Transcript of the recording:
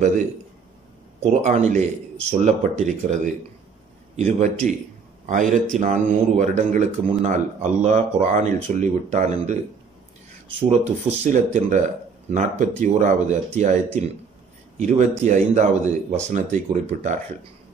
என்பது குர்ஆனிலே சொல்லப்பட்டிருக்கிறது. இது பற்றி 1400 வருடங்களுக்கு முன்னால் அல்லாஹ் குர்ஆனில் சொல்லிவிட்டான் என்று சூரத்து ஃபுஸ்ஸிலத் என்ற 41வது அத்தியாயத்தின் 25வது வசனத்தை குறிப்பிட்டார்கள்.